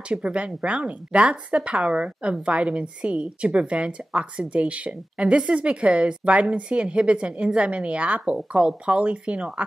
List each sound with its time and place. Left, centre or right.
0.1 s a woman's voice: centre